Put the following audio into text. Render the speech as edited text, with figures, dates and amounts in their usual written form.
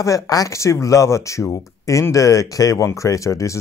Have an active lava tube in the K1 crater. This